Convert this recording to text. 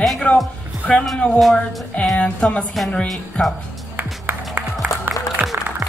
Montenegro, Kremlin Award and Thomas Henry Cup.